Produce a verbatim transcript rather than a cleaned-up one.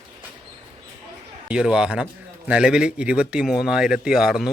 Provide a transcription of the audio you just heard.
ഈ ഒരു വാഹനം നിലവിൽ ഇരുപത്തി മൂന്നായിരത്തി അറുന്നൂറ്.